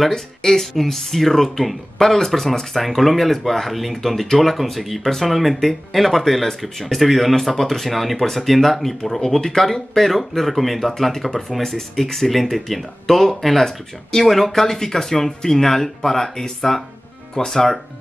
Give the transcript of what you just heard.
Es un sí rotundo. Para las personas que están en Colombia les voy a dejar el link donde yo la conseguí personalmente en la parte de la descripción. Este video no está patrocinado ni por esta tienda ni por O Boticario, pero les recomiendo Atlántica Perfumes, es excelente tienda. Todo en la descripción. Y bueno, calificación final para esta Quasar.